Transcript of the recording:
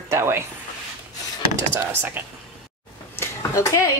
That way. Just a second. Okay.